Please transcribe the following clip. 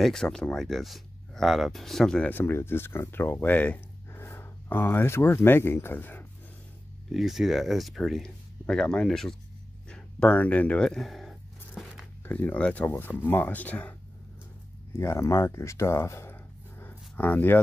Make something like this out of something that somebody was just going to throw away. It's worth making because you can see that it's pretty. I got my initials burned into it because, you know, that's almost a must. You got to mark your stuff. On the